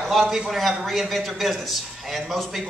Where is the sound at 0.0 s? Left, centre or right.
Centre.